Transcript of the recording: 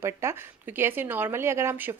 दुपट्टा, क्योंकि ऐसे नॉर्मली अगर हम